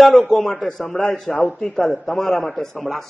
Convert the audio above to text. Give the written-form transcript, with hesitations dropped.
લોકો માટે સંભળાય છે, આવતીકાલે તમારા માટે સંભળાશે.